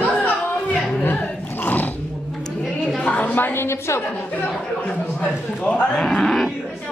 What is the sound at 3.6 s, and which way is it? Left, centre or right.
Speech, left.